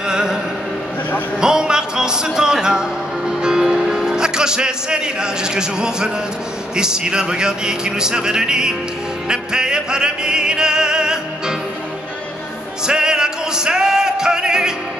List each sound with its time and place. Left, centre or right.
0.0 s a sound: centre
1.4 s music: centre
6.7 s speech: centre
9.3 s opera: centre
12.8 s music: centre